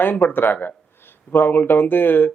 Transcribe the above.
பயன்படுத்துகிறாங்க. இப்போ அவங்கள்ட்ட வந்து